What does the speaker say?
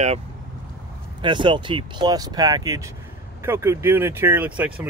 SLT Plus package. Cocodune interior, looks like somebody